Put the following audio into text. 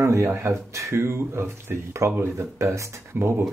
Currently, I have two of the probably the best mobile